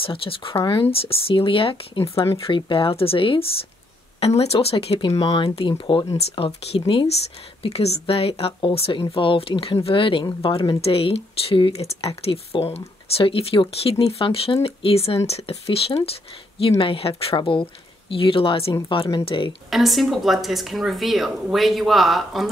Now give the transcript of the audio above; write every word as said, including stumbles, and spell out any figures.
Such as Crohn's, celiac, inflammatory bowel disease. And let's also keep in mind the importance of kidneys, because they are also involved in converting vitamin D to its active form. So if your kidney function isn't efficient, you may have trouble utilizing vitamin D. And a simple blood test can reveal where you are on the